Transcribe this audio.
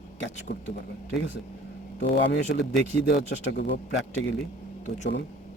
Catch করতে পারবেন, ঠিক আছে? তো আমি আসলে দেখিয়ে দেওয়ার চেষ্টা করব প্র্যাকটিক্যালি। তো চলুন।